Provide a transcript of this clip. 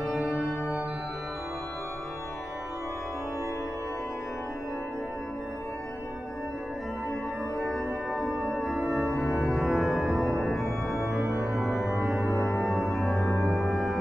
(no speech)